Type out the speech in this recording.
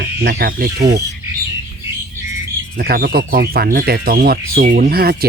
นะครับ เลขธูป นะครับ แล้วก็ความฝันตั้งแต่ต่องวด 057